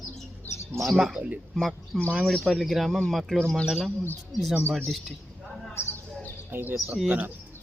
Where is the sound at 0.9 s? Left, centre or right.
Centre.